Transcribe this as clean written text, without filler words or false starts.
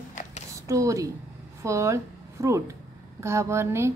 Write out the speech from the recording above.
Story. फळ, fruit. घाबरणे.